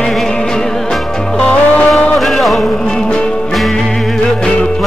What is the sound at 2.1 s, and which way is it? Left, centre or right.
Music, centre.